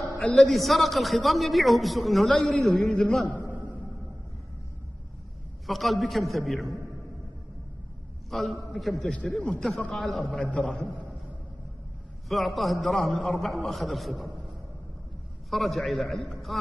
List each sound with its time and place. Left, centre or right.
0.2 s a man's voice: centre
0.5 s a man's voice: centre
5.7 s a man's voice: centre
8.3 s a man's voice: centre
10.4 s a man's voice: centre
10.7 s a man's voice: centre
12.3 s a man's voice: centre
15.5 s a man's voice: centre